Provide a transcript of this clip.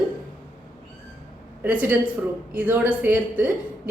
Residence proof இதோட சேர்த்து.